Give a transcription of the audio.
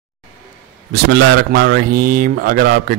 बिस्मिल्लाहिर्रहमानिर्रहीम। अगर आपके।